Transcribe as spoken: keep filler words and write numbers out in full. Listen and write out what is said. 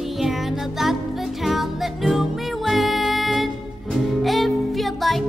Indiana, that's the town that knew me when. If you'd like.